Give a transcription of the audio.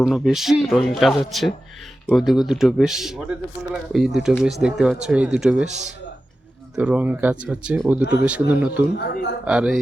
পুরোনো বেশ রঙের কাজ হচ্ছে। ওদিকে দুটো বেশ, ওই দুটো বেশ দেখতে পাচ্ছ, এই দুটো বেশ তো রঙের কাজ হচ্ছে। ও দুটো বেশ কিন্তু নতুন। আর এই।